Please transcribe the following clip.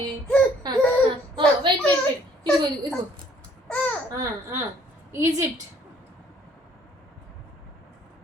Wait wait wait, ఇదిగో ఇదిగో ఇదిగో. ఈజిప్ట్.